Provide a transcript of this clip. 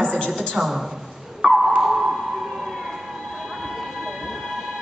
Message at the tone.